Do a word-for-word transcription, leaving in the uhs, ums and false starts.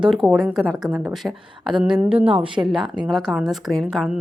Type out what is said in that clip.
ഒരു കോളിംഗ് ഒക്കെ നടക്കുന്നുണ്ട്. പക്ഷേ അതൊന്നിന്റെ ഒന്നും ആവശ്യമില്ല. നിങ്ങളെ കാണുന്ന സ്ക്രീനിൽ കാണുന്ന.